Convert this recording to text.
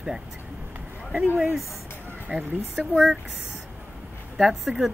Anyways, at least it works. That's the good